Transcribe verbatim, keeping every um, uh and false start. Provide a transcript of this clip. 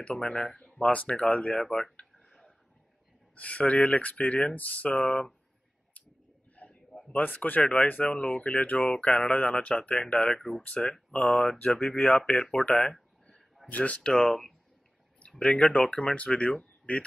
तो मैंने मास्क निकाल दिया है, but surreal experience. बस कुछ एडवाइस है उन लोगों के लिए जो कनाडा जाना चाहते हैं डायरेक्ट रूट से। uh, जब भी आप एयरपोर्ट आएँ, just bring your documents with you, be.